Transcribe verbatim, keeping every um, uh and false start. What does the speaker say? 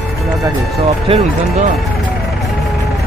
गाडीहरू छ, अप्ठ्यारो हुन्छ नि त।